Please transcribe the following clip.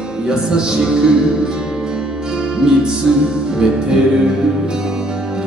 優しく見つめてる。